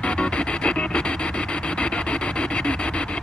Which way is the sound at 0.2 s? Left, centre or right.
Left.